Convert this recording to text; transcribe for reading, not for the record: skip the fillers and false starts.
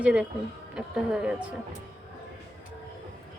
এই যে দেখুন একটা হয়ে গেছে।